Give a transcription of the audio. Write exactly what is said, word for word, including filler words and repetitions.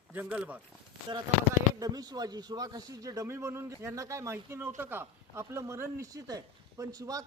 जंगल भाग. तर आता बघा, हे डमी शिवाजी, शिवा कशी जे डमी बनून गे- यांना काय माहिती नव्हतं का आपलं मरण निश्चित आहे? पण शिवा.